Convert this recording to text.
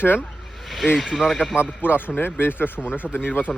এই চুনারুঘাট মাধবপুর আসনে ব্যারিস্টার সুমনের সাথে নির্বাচন।